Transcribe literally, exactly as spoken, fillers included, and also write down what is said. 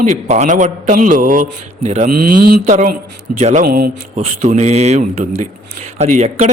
పానవట్టంలో నిరంతరం జలం వస్తూనే ఉంటుంది. అది ఎక్కడ?